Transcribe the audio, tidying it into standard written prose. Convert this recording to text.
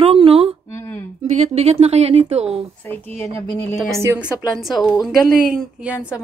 Strong, no? Mm. Bigat-bigat na kaya nito, oh. Sa IKEA niya binili yan. Tapos yung sa plansa, oh. Ang galing. Yan sa